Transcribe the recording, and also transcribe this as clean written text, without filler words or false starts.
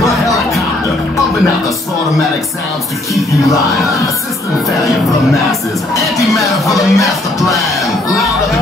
A helicopter, pumping out the automatic sounds to keep you live. A system failure for the masses, antimatter for the master plan. Louder.